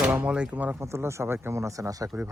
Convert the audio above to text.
আসসালামু আলাইকুম রহমতুল্লাহ। সবাই কেমন আছেন? আশা করি।